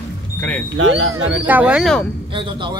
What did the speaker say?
¿Crees? La está bueno. Esto está bueno.